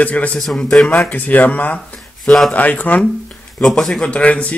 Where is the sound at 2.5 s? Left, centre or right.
Left.